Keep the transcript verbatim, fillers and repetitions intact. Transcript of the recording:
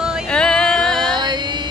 เออ